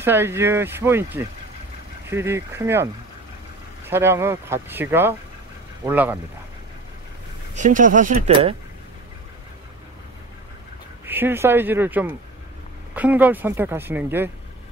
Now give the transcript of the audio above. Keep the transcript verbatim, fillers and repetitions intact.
사이즈 십오 인치 휠이 크면 차량의 가치가 올라갑니다. 신차 사실 때 휠 사이즈를 좀 큰 걸 선택하시는 게.